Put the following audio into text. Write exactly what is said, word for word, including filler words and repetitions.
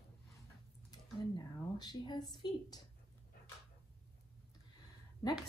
And now she has feet. Next.